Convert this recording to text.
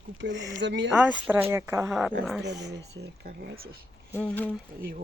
Купила взамін. Астра яка гарна. Астра, дивися, яка, бачиш? Угу. І.